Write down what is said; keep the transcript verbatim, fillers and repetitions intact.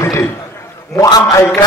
Mu am ay.